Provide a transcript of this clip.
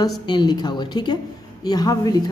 +N लिखा हुआ है, ठीक है, यहाँ भी लिखा।